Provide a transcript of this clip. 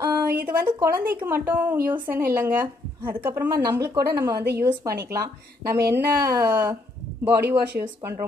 இது வந்து குழந்தைக்கு மட்டும் யூஸ்ன்னு இல்லைங்க, அதுக்கப்புறமா நம்மளுக்கு கூட நம்ம வந்து யூஸ் பண்ணிக்கலாம். நம்ம என்ன body wash use பண்ணுறோமோ.